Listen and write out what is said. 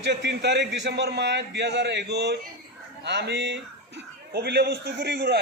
Je 3 tarik December mas 2021, ami Kopilabostu guri gurai.